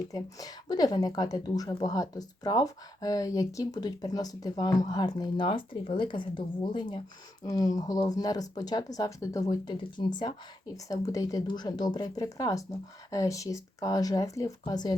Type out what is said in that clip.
Буде виникати дуже багато справ, які будуть приносити вам гарний настрій, велике задоволення. Головне розпочати, завжди доводьте до кінця, і все буде йти дуже добре і прекрасно. Шістка жезлів вказує.